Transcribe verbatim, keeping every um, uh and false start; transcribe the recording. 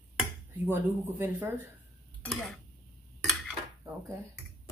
You wanna do who can finish first? Yeah. Okay.